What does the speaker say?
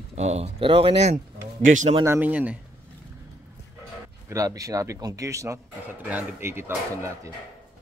Oo. Pero okay na yan. Gears naman namin yan eh. Grabe sinabi kong gears, no? Nasa 380,000 lahat yan.